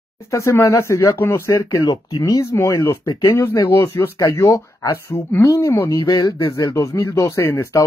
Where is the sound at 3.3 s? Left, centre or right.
Left.